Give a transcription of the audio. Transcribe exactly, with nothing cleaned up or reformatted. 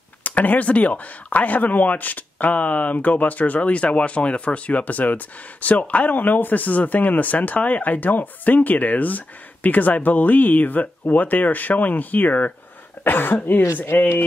And here's the deal. I haven't watched um, Go Busters, or at least I watched only the first few episodes. So I don't know if this is a thing in the Sentai. I don't think it is, because I believe what they are showing here is a...